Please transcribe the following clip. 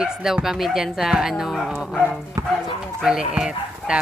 Mix daw kami dyan sa ano, oo. Maliit.